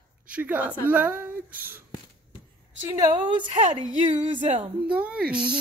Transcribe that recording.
She got legs. She knows how to use them. Nice.